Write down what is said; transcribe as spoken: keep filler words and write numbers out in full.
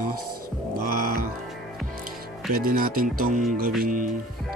Baka pwede natin tong gawing.